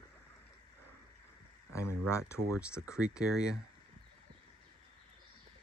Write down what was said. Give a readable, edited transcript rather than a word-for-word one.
Aiming right towards the creek area.